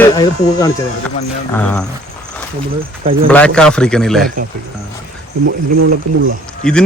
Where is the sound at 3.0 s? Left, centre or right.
Right.